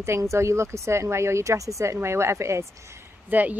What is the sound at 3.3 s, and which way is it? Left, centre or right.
Speech, right.